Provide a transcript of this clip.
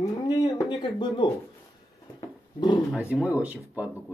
Мне как бы, ну. А зимой вообще впадлу.